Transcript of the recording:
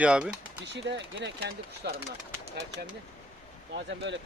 Abi. Dişi de yine kendi kuşlarımdan. Perçemli. Bazen böyle.